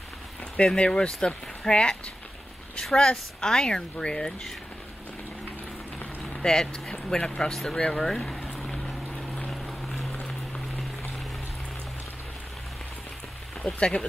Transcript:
Then there was the Pratt Truss Iron Bridge that went across the river. Looks like it was